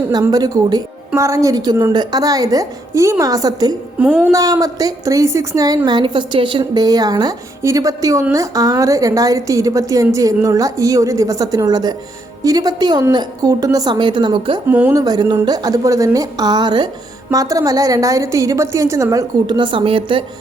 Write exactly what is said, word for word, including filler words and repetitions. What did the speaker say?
Number കൂടി മറഞ്ഞിരിക്കുന്നുണ്ട്. അതായത് ഈ മാസത്തിൽ മൂന്നാമത്തെ three six nine manifestation day ആണ് ഇരുപത്തിയൊന്ന് ആറ് രണ്ടായിരത്തി ഇരുപത്തിയഞ്ച് എന്നുള്ള ഈ ഒരു ദിവസത്തിനുള്ളത്. ഇരുപത്തിയൊന്ന് കൂട്ടുന്ന സമയത്ത് നമുക്ക് മൂന്ന് വരുന്നുണ്ട്. അതുപോലെ തന്നെ ആറ് മാത്രമല്ല, രണ്ടായിരത്തി ഇരുപത്തിയഞ്ച് നമ്മൾ കൂട്ടുന്ന സമയത്ത്.